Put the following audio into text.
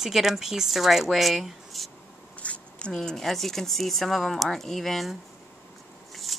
To get them pieced the right way. I mean, as you can see, some of them aren't even.